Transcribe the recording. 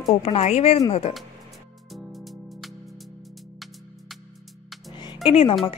ഓപ്പണായി വരുന്നത്. ഇനി നമുക്ക്